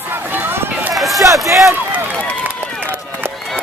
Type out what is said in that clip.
Good job, Dan!